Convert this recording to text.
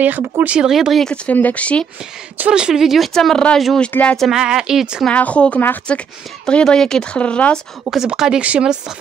بكلشي دغيا دغيا كتفهم داكشي. تفرج في الفيديو حتى مرة جوج ثلاثة مع عائلتك، مع أخوك، مع أختك، دغيا دغيا كيدخل الراس وكتبقى داكشي مرسخ.